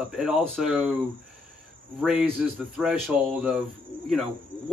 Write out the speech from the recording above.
It also raises the threshold of, you know,